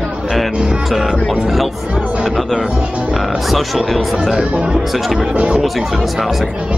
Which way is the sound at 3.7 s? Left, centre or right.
Centre.